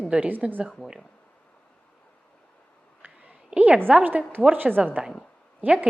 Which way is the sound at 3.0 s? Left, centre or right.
Right.